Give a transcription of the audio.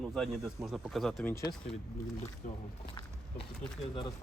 Ну, задній диск можна показати, він чистий, він без цього. Тобто тут я зараз.